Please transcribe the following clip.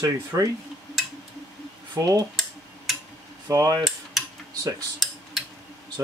2, 3, 4, 5, 6. So